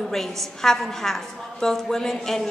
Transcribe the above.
Race, half and half, both women and